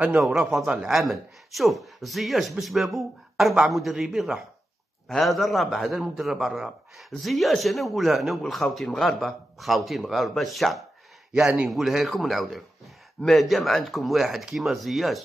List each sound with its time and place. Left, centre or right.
0.2 s a man's voice: centre
5.9 s a man's voice: centre